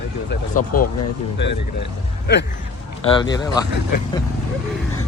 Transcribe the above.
สะโพกไงพี่ ใส่อะไรก็ได้ เออนี่ได้ปะ